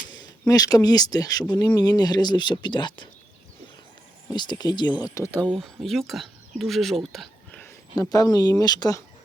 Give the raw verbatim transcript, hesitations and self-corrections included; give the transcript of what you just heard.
Мишкам їсти, щоб вони мені не гризли все підряд. Ось таке діло. То та юка дуже жовта. Напевно, її мишка.